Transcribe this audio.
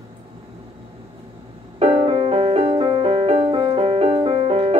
(no speech)